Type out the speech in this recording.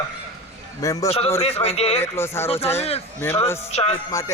મેમ્બર્સનો response પણ એટલો સારો છે. મેમ્બરશીપ માટે.